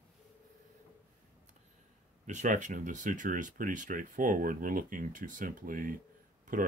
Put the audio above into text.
Distraction of the suture is pretty straightforward. We're looking to simply put our